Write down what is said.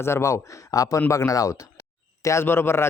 बाजारभाव आपण बघणार आहोत. त्याचबरोबर.